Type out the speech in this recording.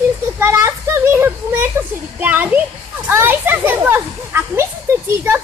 Карацка, вие в момента се гади, и се вози. Ако мислите, че изобщо